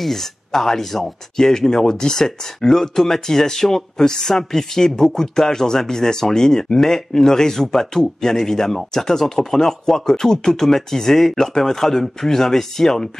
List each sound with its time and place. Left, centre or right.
0.0 s speech: centre